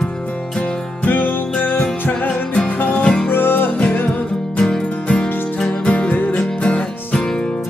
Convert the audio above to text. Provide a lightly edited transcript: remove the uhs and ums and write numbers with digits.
Girl, now I'm trying to comprehend. Just time to let it pass.